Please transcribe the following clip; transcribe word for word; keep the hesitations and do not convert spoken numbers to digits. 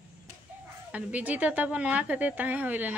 ᱟᱨ ᱵᱤᱡᱤ ᱫᱚ ᱛᱟᱵᱚ ᱱᱚᱣᱟ ᱠᱷᱟᱹᱛᱤᱨ ᱛᱟᱦᱮᱸ ᱦᱩᱭ ᱞᱮᱱᱟ᱾